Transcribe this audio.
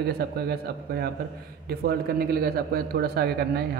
Guys आपको यहाँ पर डिफ़ॉल्ट करने के लिए गाइस आपको थोड़ा सा आगे करना है।